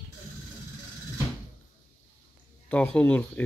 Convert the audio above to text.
Daxil oluruq.